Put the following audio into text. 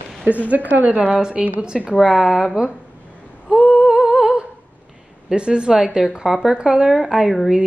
This is the color that I was able to grab. Oh, this is like their copper color. I really,